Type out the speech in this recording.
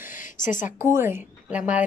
Se sacude la madre.